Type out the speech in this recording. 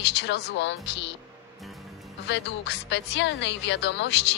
Rozłąki. Według specjalnej wiadomości.